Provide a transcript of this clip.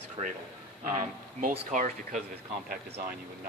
Cradle. Most cars, because of its compact design, you would not.